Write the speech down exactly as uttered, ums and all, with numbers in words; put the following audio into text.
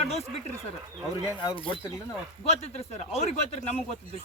ದಿವಸ ಬಿಟ್ರಿ ಸರ್. ಅವ್ರಿಗೆ ಹೆಂಗ್ ಅವ್ರಿಗೆ ಗೊತ್ತಿರ್ಲಿಲ್ಲ ನಾವು? ಗೊತ್ತಿತ್ರಿ ಸರ್, ಅವ್ರಿಗೆ ಗೊತ್ತಿರಿ, ನಮಗ್ ಗೊತ್ತಿದ್ರಿ.